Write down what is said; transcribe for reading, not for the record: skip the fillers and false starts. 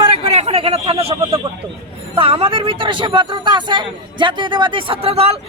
করে এখন এখানে থানা সোপর্দ করতো। তো আমাদের ভিতরে সে ভদ্রতা আছে। জাতীয়তাবাদী ছাত্র দল।